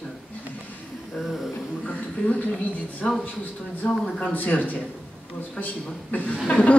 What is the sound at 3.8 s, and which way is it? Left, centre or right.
Speech, centre.